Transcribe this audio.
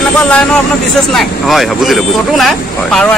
এনেকুৱা লাইনৰ আপোনাৰ বিশেষ নাই। হয়, বুজিলো। ক'তো নাই। পাৰ।